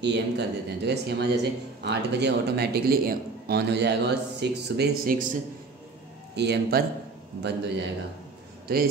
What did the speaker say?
AM कर देते हैं। तो गाइस हमारा जैसे 8 बजे ऑटोमेटिकली ऑन हो जाएगा और सुबह 6 AM पर बंद हो जाएगा। तो।